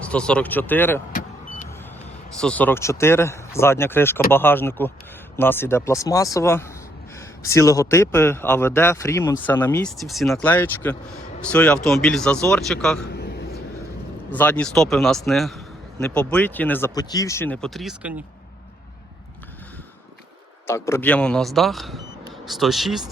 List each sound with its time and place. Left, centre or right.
0.0 s a man's voice: centre
2.3 s a man's voice: centre
13.1 s a sound: left
14.3 s a man's voice: centre
20.7 s speech: centre